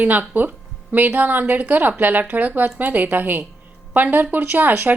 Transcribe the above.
नागपूर, मेधा नांदेडकर आपल्याला ठळक बातम्या देत आहे. पंढरपूरच्या आषाढी.